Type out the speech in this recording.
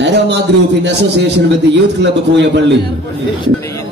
Aroma Group in association with Youth Club Pooyappally.